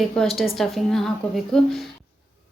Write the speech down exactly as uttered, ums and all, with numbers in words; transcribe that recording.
ಬೇಕು ಅಷ್ಟೇ ಸ್ಟಫಿಂಗ್ನ ಹಾಕೋಬೇಕು.